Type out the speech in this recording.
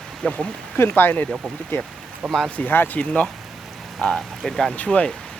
อย่างผมขึ้นไปเนี่ยเดี๋ยวผมจะเก็บประมาณ 4-5 ชิ้นเนาะ เป็นการช่วย